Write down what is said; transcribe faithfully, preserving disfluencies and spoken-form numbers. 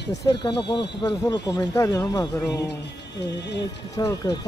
De cerca no conozco, pero solo comentarios nomás, pero eh, he escuchado que